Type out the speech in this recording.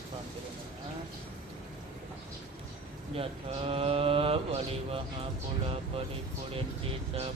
ความเจริญนะ ยะถาวาริวะหาปูรา ปะริปูเรนติ สา